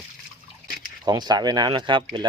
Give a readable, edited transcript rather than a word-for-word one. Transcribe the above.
ของสระว่ายน้ำนะครับเวลา